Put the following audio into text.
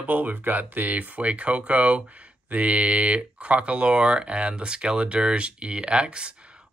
We've got the Fuecoco, the Crocalor, and the Skeledirge EX.